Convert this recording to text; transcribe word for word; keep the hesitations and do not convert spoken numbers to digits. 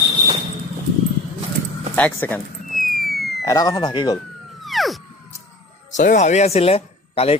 এক ছেকেণ্ড, এটা কথা থাকি গ'ল। চবেই ভাবি আছিলে কালি।